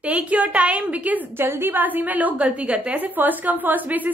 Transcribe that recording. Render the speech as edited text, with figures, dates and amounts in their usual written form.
Take your time because जल्दीबाजी में लोग गलती करते हैं। ऐसे first come first basis.